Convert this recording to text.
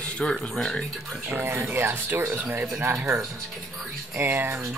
Stuart was married. And yeah, Stuart was married, but not her. And